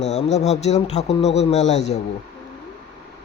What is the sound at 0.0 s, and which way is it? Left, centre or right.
Speech, left.